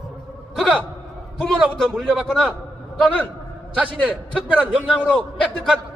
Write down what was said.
그가 부모로부터 물려받거나 또는 자신의 특별한 역량으로 획득한.